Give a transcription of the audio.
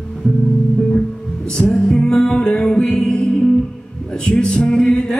회색빛 모래 위 마주선 그대.